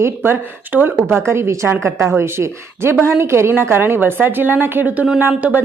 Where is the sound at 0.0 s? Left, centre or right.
Right.